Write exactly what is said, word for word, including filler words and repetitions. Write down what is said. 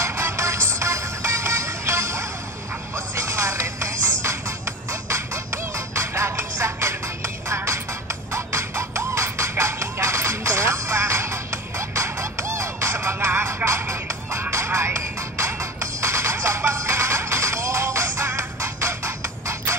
Ako si Marites, laging sa Ermita. Kami kami Sarap. Sa mga kapitbahay. Sa pagkakismosa.